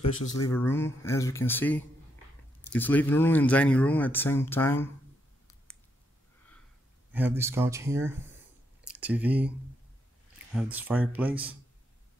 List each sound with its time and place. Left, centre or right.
0.0 s speech: left
0.4 s speech: centre
7.1 s speech: centre
10.5 s speech: centre